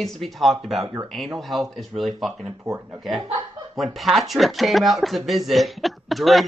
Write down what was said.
Needs to be talked about. Your anal health is really fucking important, okay? When Patrick came out to visit during